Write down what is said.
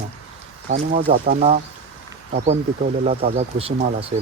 आणि मग जाताना आपण पिकवलेला ताजा कृषीमाल असेल.